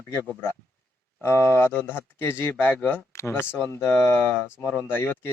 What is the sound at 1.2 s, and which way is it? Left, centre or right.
Speech, left.